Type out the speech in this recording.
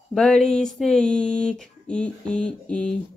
बड़ी से ईख, ई ई ई।